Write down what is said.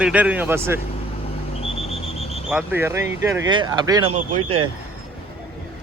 வந்துக்கிட்டே இருக்குங்க பஸ்ஸு, வந்து இறங்கிட்டே இருக்கு. அப்படியே நம்ம போயிட்டு.